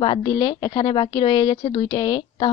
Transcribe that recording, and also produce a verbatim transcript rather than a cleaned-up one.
বাদ দিলে এখানে বাকি রয়ে গেছে দুইটা এ। তাহলে।